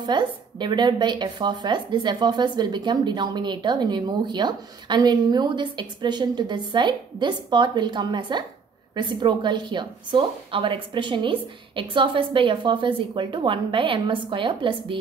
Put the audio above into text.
S divided by f of s. This f of s will become denominator when we move here, and when we move this expression to this side, this part will come as a reciprocal here. So our expression is x of s by f of s equal to 1 by ms square plus b.